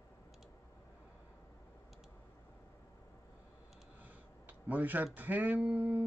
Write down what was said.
Money shot 10.